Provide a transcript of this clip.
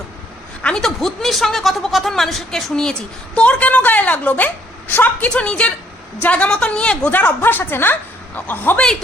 আমি তো ভূতনির সঙ্গে কথোপকথন মানুষকে শুনিয়েছি, তোর কেন গায়ে লাগলো বে? সব কিছু নিজের জায়গা মতো নিয়ে গোজার অভ্যাস আছে না, হবেই।